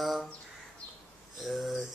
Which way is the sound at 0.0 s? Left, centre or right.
Centre.